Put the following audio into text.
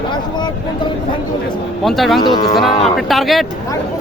50 ভাঙতে বলতেছে না? আপনার টার্গেট?